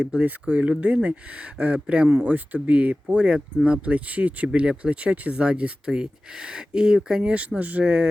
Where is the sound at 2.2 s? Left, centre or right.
Right.